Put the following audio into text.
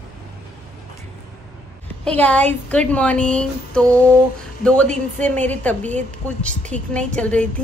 Hey guys, good morning. तो 2 दिन से मेरी तबीयत कुछ ठीक नहीं चल रही थी।